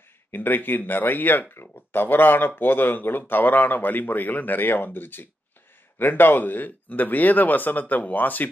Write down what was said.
இன்றைக்கு நிறைய தவறான போதகங்களும் தவறான வழிமுறைகளும் நிறைய வந்துருச்சு. ரெண்டாவது, இந்த வேத வசனத்தை.